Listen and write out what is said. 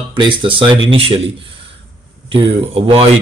Place the sign initially to avoid